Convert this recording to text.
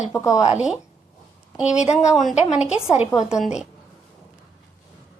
కలుపుకోవాలి. ఈ విధంగా ఉంటే మనకి సరిపోతుంది.